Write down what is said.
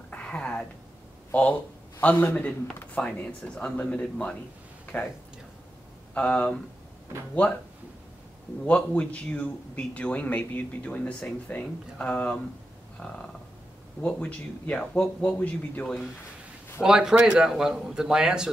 Had all unlimited finances, unlimited money, okay? Yeah. What would you be doing? Maybe you'd be doing the same thing. Yeah. What would you be doing? Well, I pray that my answer.